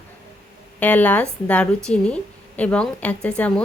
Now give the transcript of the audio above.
এলাচ, দারুচিনি এবং 1 চা চামচ।